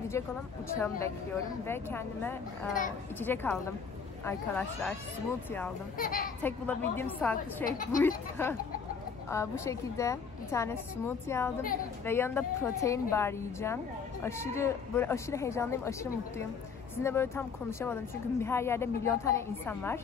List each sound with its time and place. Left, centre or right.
0.7 s a woman's voice: centre
5.9 s a woman's voice: left
6.4 s a woman's voice: centre
7.6 s a woman's voice: left
8.4 s a woman's voice: centre